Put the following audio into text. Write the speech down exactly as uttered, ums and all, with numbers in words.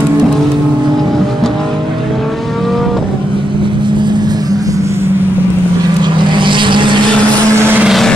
(no speech)